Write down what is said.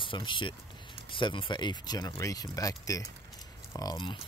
Some shit. 7th or 8th generation back there.